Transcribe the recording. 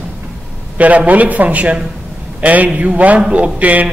parabolic function and you want to obtain